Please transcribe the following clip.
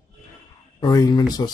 Arrangements of